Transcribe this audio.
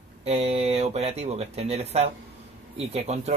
Operativo que esté enderezado y que controle.